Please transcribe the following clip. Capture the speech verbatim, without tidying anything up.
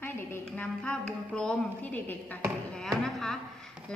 ให้เด็กๆนำภาพวงกลมที่เด็กๆตัดเสร็จแล้วนะคะ